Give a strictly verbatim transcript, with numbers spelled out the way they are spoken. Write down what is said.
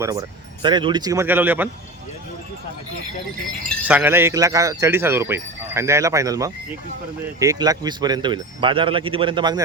बरोबर. तर या जोडीची किंमत काय लावली आपण? या जोडीची सांगायची एक चाळीस आहे. सांगायला एक लाख चाळीस हजार रुपये आणि द्यायला फायनल मग? एकवीस पर्यंत. एक लाख वीस पर्यंत होईल. बाजाराला कितीपर्यंत मागणी?